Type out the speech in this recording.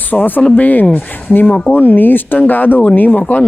Social being. నీ ముఖం నీ ఇష్టం కాదు, నీ ముఖం.